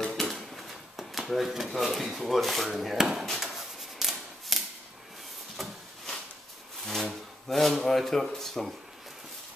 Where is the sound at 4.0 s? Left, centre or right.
Centre.